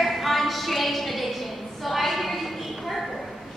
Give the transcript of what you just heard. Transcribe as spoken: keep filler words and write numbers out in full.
On strange addictions. So I hear you eat cardboard.